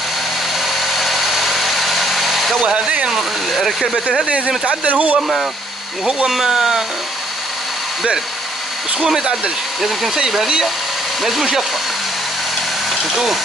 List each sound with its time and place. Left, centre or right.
0.6 s vehicle: centre
2.6 s speech: right
3.1 s speech: centre
4.3 s speech: right
6.2 s speech: centre
9.0 s speech: centre
11.2 s speech: centre
13.0 s speech: centre